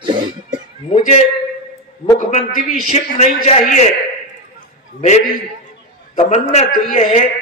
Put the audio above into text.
मुझे मुख्यमंत्री शिप नहीं चाहिए, मेरी तमन्ना तो यह है।